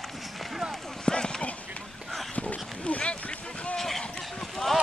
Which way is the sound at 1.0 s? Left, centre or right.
Left.